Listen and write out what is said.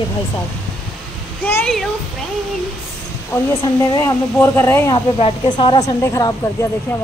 भाई साहब। Hello friends. और ये संडे में हमें बोर कर रहे हैं यहाँ पे बैठ के, सारा संडे ख़राब कर दिया। देखिए।